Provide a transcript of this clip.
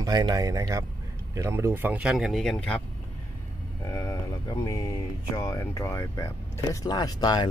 ภายในนะครับ เดี๋ยวเรามาดูฟังก์ชันคันนี้กันครับ เราก็มีจอ Android แบบ Tesla Style.